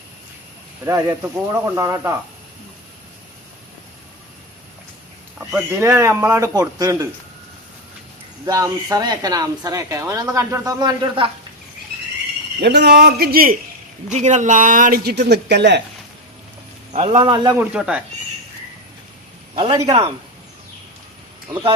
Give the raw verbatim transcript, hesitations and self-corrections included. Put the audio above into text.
ഒരു അരിയത്ത് കൂടെ കൊണ്ടുപോകണം കേട്ടോ. അപ്പൊ ഇതിനെ നമ്മളാണ്ട് കൊടുത്തിട്ടുണ്ട്. ഇത് അംസറയൊക്കെ അംസറയൊക്കെ അവനൊന്ന് കാണിച്ചു കൊടുത്താ, ഒന്ന് കാണിച്ചു കൊടുത്താ. എന്നിട്ട് നോക്കിച്ചി, ഇജ്ജിങ്ങനെ നാണിച്ചിട്ട് നിക്കല്ലേ. വെള്ളം നല്ല കുടിച്ചോട്ടെ. വെള്ളം അടിക്കണം ഒന്ന്.